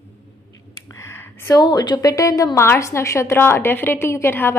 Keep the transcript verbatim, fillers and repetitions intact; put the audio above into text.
So Jupiter in the Mars Nakshatra, definitely you can have.